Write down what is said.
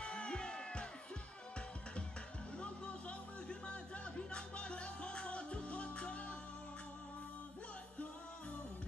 รบกวนสองมือขึ้นมาจ้าพี่น้องบ้านแหลมคนโสดทุกคนจ้า One.